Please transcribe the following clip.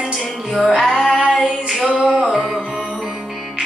In your eyes, you're home.